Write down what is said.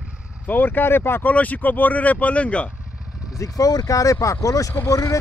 Fă urcare pe acolo și coborâre pe lângă. Zic, fă urcare pe acolo și coborâre.